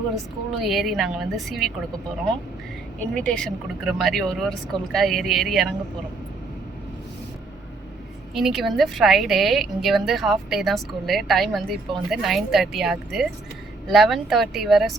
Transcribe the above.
ஒரு ஸ்கூலும் ஏறி நாங்கள் வந்து சிவி கொடுக்க போகிறோம். இன்விடேஷன் கொடுக்குற மாதிரி ஒரு ஒரு ஸ்கூலுக்காக ஏறி ஏறி இறங்க போகிறோம். இன்றைக்கி வந்து ஃப்ரைடே. இங்கே வந்து ஹாஃப் டே தான் ஸ்கூலு. டைம் வந்து இப்போ வந்து 9:30 ஆகுது. 11:30 வரை.